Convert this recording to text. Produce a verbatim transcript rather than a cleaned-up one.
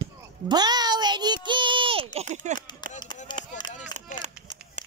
Браво, бе, Ники! Добре, добре, Васко, Дани, супер!